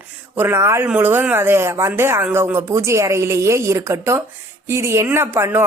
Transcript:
ஒரு நாள் முழுவதும் அது வந்து அங்கே உங்கள் பூஜை அறையிலேயே இருக்கட்டும். இது என்ன பண்ணும்?